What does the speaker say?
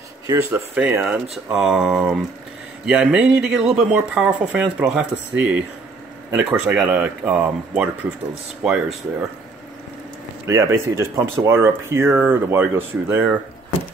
Here's the fans. Yeah, I may need to get a little bit more powerful fans, but I'll have to see. And of course, I gotta waterproof those wires there. But yeah, basically it just pumps the water up here. The water goes through there.